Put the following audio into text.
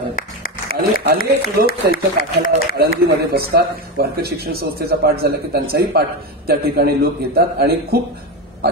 आणि अनेक लोक त्यांच्या पाठाला आळंदीमध्ये बसतात. वारकरी शिक्षण संस्थेचा पाठ झाला की त्यांचाही पाठ त्या ठिकाणी लोक घेतात आणि खूप.